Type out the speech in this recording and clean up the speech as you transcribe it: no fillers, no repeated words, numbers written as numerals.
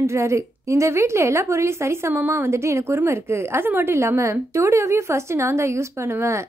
இந்த வீட்டுல எல்லா பொருளையும் சரிசமமா வந்துட்டு எனக்கு உரிமை இருக்கு. அது மட்டும் இல்லாம ஸ்டூடியோவையும் ஃபர்ஸ்ட் நான் தான் யூஸ் பண்ணுவேன்.